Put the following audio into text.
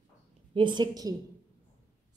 Esse aqui.